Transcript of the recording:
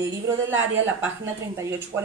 El libro del área, la página 38-40.